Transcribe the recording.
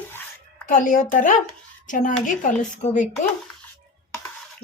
ಕಲಿಯೋ ಥರ ಚೆನ್ನಾಗಿ ಕಲಿಸ್ಕೋಬೇಕು.